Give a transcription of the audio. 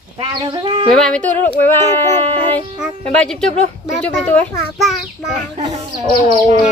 ไปเอาเด้อบ๊ายบาย บ๊ายบายไม่ตู้ลูกบ๊ายบายบ๊ายบายจุ๊บจุ๊บลูกจุ๊บจุ๊บไม่ตู้ไว้ โอ้